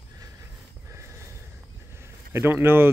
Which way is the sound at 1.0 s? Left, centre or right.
Right.